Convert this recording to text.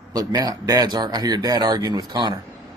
Look, now, I hear Dad arguing with Connor.